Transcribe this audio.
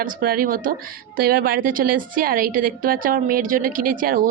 Dance করারই মতো। তো এবার বাড়িতে চলে এসেছি। আর এইটা দেখতে পাচ্ছ আমার মেয়ের জন্য কিনেছি, আর ও।